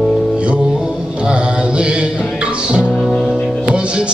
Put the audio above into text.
Your eyelids. Was it?